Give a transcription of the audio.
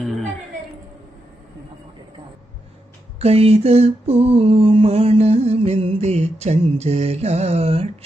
കൈത പൂമണമെന്തേ Chanchalakshi.